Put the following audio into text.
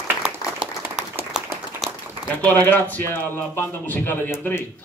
E ancora grazie alla banda musicale di Andretta.